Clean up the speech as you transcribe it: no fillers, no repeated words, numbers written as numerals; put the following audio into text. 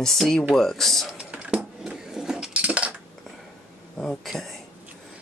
See works. Okay.